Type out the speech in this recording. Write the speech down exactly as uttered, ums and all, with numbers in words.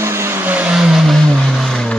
(no speech)